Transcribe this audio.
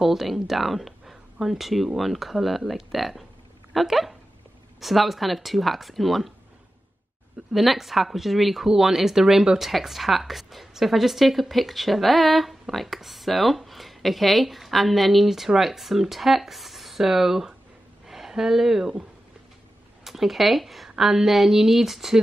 Folding down onto one color like that. Okay, so that was kind of two hacks in one. The next hack, which is a really cool one, is the rainbow text hack. So if I just take a picture there, like so, okay, and then you need to write some text. So hello, okay, and then you need to